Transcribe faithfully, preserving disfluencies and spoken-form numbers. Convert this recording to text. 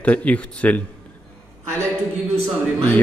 Это их цель. И